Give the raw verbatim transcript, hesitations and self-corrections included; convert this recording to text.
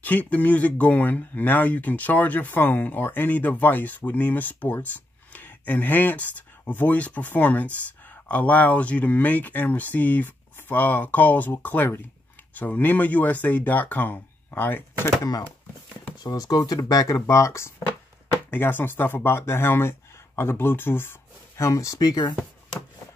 Keep the music going. Now you can charge your phone or any device with Nima Sports. Enhanced voice performance allows you to make and receive uh, calls with clarity. So Nima U S A dot com. All right, check them out. So let's go to the back of the box. They got some stuff about the helmet, or the Bluetooth helmet speaker.